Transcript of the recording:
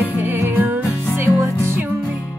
Love, say what you mean.